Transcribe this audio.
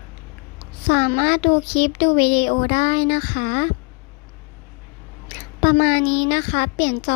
สามารถดูคลิปดูวิดีโอได้นะคะ ประมาณนี้นะคะ เปลี่ยนจอ